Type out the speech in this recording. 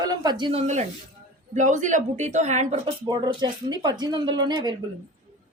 కేవలం 1800 అండి. బ్లౌజ్ ఇలా బుటీతో hand purpose border వచ్చేస్తుంది. 1800లోనే అవైలబుల్ ఉంది.